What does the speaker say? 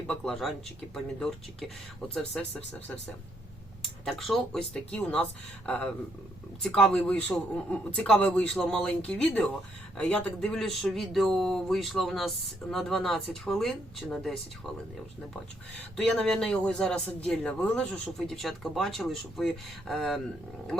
Баклажанчики, помідорчики, оце все, все, все, все, все. Так що ось такі у нас цікаве вийшло маленьке відео. Я так дивлюсь, що відео вийшло у нас на 12 хвилин чи на 10 хвилин, я вже не бачу. То я, мабуть, його зараз віддільно виложу, щоб ви, дівчатка, бачили, щоб ви.